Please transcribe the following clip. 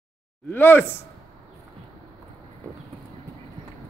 Los!